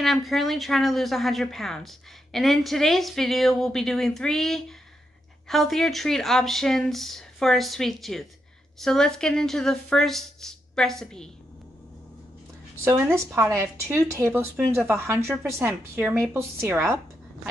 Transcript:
And I'm currently trying to lose 100 pounds. And in today's video, we'll be doing 3 healthier treat options for a sweet tooth. So let's get into the first recipe. So in this pot, I have 2 tablespoons of 100% pure maple syrup.